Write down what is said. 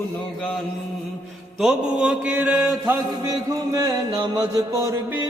গুণগান। তবুও কিরে থাকবি ঘুমে, নামাজ পড়বি।